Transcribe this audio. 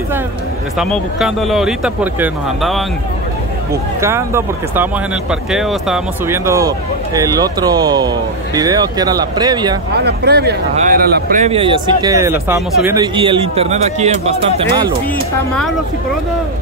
Estamos buscándolo ahorita porque nos andaban buscando, porque estábamos en el parqueo, estábamos subiendo el otro video que era la previa. Ah, la previa. Ajá, era la previa y así que lo estábamos subiendo y el internet aquí es bastante malo. Sí, está malo, sí, pero no.